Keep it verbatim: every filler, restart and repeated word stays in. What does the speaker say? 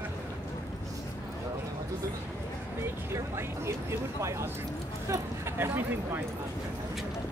It, it would buy us. Everything buys us.